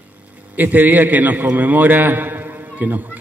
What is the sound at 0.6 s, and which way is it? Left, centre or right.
A man's voice, right.